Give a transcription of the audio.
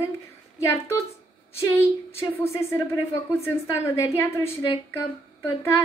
Iar toți cei ce fuseseră prefăcuți în stană de piatră își recăpătară.